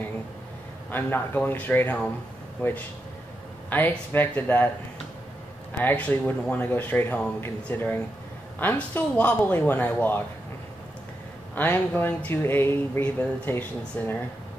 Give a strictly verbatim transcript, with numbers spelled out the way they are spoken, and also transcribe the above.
I'm not going straight home, which I expected that. I actually wouldn't want to go straight home considering I'm still wobbly when I walk. I am going to a rehabilitation center.